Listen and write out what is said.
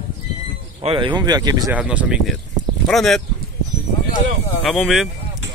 Olha aí, vamos ver aqui a bezerra do nosso amigo Neto. Bora, Neto. Tá bom mesmo.